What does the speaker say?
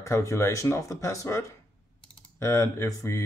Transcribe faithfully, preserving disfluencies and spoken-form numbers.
calculation of the password. And if we